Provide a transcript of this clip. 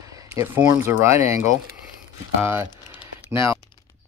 It forms a right angle. Now,